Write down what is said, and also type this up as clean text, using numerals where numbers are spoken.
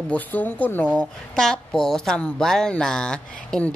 Busong kuno, tapos hambal na, indi.